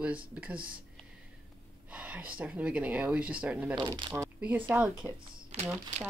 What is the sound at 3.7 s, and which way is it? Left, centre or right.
Speech, centre.